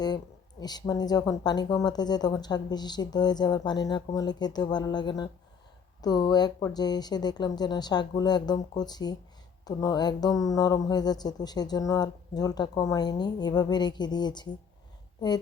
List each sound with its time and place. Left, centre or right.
0.6 s speech: centre